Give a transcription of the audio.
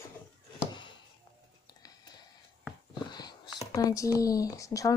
Господи, сначала.